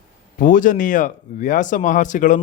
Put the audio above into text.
ಪೂಜನೀಯ ವ್ಯಾಸ ಮಹರ್ಷಿಗಳನ್ನು.